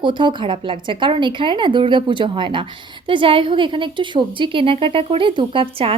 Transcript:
কোথাও খারাপ লাগছে, কারণ এখানে না দুর্গাপুজো হয় না। তো যাই হোক, এখানে একটু সবজি কেনাকাটা করে 2 কাপ চা।